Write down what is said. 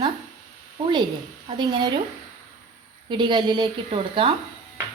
ഉള്ളിയില്ലേ, അതിങ്ങനെ ഒരു ഇടികല്ലിലേക്ക് ഇട്ട് കൊടുക്കാം.